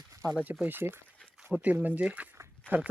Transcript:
मालाचे पैसे होतील, म्हणजे खर्च.